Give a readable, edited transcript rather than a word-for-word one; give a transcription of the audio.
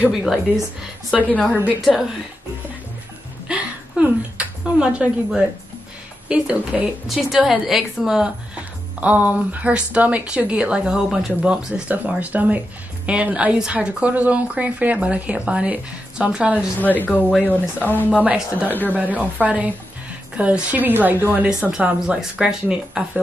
She'll be like this, sucking on her big toe. Oh my chunky butt. It's okay. She still has eczema. Her stomach, she'll get like a whole bunch of bumps and stuff on her stomach. And I use hydrocortisone cream for that, but I can't find it. So I'm trying to just let it go away on its own. But I'm gonna ask the doctor about it on Friday, cause she be like doing this sometimes, like scratching it, I feel.